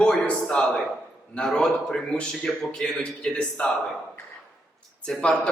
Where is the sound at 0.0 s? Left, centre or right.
Centre.